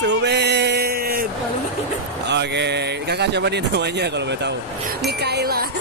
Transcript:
Tumben. Oke, kakak siapa nih namanya kalau boleh tahu? Mikaela.